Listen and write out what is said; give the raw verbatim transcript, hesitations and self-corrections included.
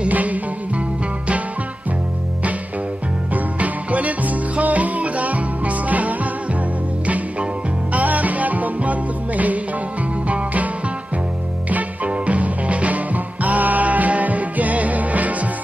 When it's cold outside, I've got the month of May. I guess.